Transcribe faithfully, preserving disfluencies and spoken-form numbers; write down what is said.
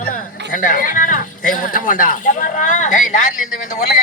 ஏண்டா? டேய் முட்டை போண்டா. டேய், லாரில இருந்து இந்த உருளைக்கிழங்கு.